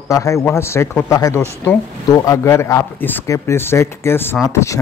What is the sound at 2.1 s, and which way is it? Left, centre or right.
Speech, left.